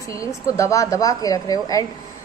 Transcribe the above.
Feelings को दबा दबा के रख रहे हो एंड।